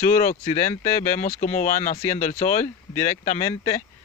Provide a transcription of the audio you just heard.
Suroccidente, vemos cómo va naciendo el sol directamente.